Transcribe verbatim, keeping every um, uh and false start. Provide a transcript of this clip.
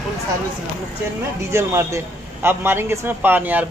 Full service में हम लोग चेन में डीजल मारते, अब मारेंगे इसमें पानी यार।